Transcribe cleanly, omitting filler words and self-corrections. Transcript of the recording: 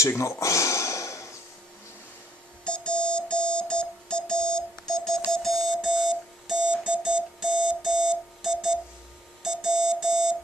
Signal.